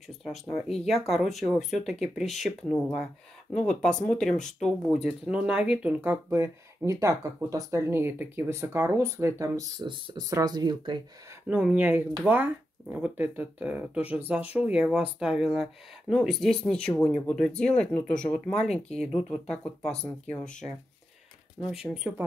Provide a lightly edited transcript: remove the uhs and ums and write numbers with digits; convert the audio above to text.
Ничего страшного. И я, короче, его все-таки прищипнула. Ну вот, посмотрим, что будет. Но на вид он как бы не так, как вот остальные такие высокорослые, там с развилкой. Но у меня их два. Вот этот тоже взошел, я его оставила. Ну, здесь ничего не буду делать, но тоже вот маленькие идут вот так вот пасынки уже. Ну, в общем, все.